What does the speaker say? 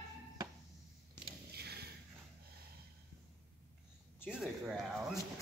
To the ground.